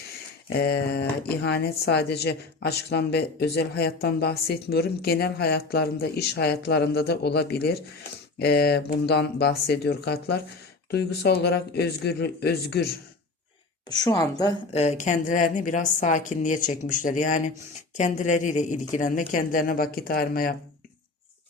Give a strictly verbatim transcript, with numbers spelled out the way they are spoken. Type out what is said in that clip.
Ee, ihanet sadece aşktan ve özel hayattan bahsetmiyorum. Genel hayatlarında, iş hayatlarında da olabilir. Ee, bundan bahsediyor kartlar. Duygusal olarak özgür, özgür. Şu anda e, kendilerini biraz sakinliğe çekmişler. Yani kendileriyle ilgilenme, kendilerine vakit ayırmaya.